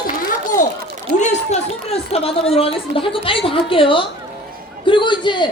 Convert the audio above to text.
다 하고 우리의 스타 송미란 스타 만나보도록 하겠습니다. 할 거 빨리 다 할게요. 그리고 이제.